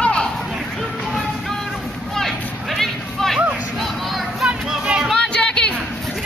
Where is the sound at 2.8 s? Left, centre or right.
Centre.